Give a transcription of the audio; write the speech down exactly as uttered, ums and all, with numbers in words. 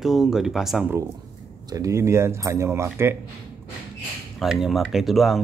Itu nggak dipasang bro. Jadi dia hanya memakai hanya memakai itu doang.